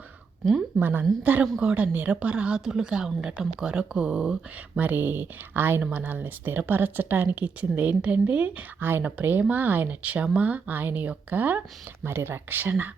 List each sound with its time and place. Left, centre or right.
0.8 s speech: right; by 4.8 s centre
4.8 s speech: right
12.0 s speech: right